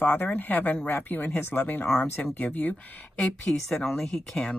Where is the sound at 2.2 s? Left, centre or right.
Left.